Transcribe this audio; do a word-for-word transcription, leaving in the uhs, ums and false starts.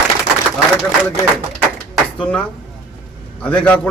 కార్యకర్తలకే ఇస్తున్నా. అదే కాకుండా.